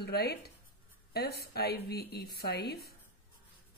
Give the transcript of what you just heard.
Write FIVE 5.